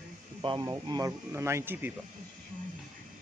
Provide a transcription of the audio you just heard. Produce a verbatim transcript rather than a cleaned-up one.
ꯂꯨꯄꯥ ꯅꯥꯏꯟꯇꯤ ꯄꯤꯕ꯫